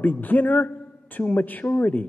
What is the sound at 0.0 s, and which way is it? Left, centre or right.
A man's voice, left.